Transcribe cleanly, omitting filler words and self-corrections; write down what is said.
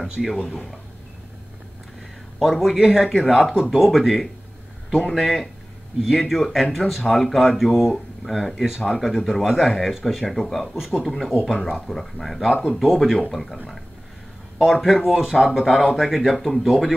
है वो दूंगा। और वो ये है कि रात को 2 बजे तुमने ये जो एंट्रेंस हॉल का जो इस हॉल का जो दरवाज़ा है इसका शैटो का, उसको तुमने ओपन रात को रखना है, रात को 2 बजे ओपन करना है। और फिर वो साथ बता रहा होता है कि जब तुम 2 बजे।